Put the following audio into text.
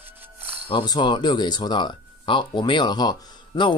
好，不错哦，6个也抽到了。好，我没有了哈。那我。